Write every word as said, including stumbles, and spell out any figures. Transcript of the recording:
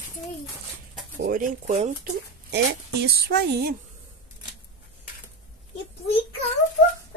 Por enquanto, é isso aí. E por enquanto.